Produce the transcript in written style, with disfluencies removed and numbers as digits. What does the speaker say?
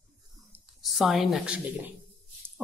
Sine x degree.